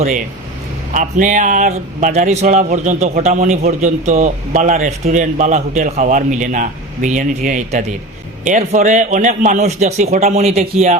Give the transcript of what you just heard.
পরে আপনে আর বাজারিছড়া পর্যন্ত, কটামনি পর্যন্ত বালা রেস্টুরেন্ট, বালা হোটেল খাওয়ার মিলে না, বিরিয়ানি টিরিয়ানি ইত্যাদির। এরপরে অনেক মানুষ দেখছি কটামনি থাকিয়া।